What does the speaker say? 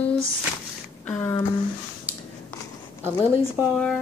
A Lily's bar.